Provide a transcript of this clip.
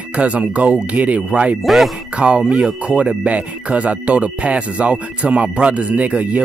Cause I'm go get it right back. Call me a quarterback, cause I throw the passes off to my brothers, nigga. Yeah,